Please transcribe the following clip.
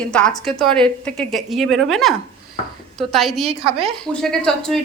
কিন্তু আজকে তো আর এর থেকে ইয়ে বেরোবে না, তো তাই দিয়েই খাবে। পুঁইশাকের চচ্চড়ি।